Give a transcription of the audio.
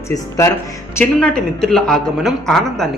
ఇస్తారు. చిన్ననాటి మిత్రుల ఆగమనం ఆనందాన్ని